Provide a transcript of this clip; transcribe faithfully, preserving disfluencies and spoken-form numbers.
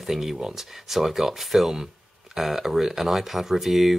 You want. So I've got film, uh, a re- an iPad review.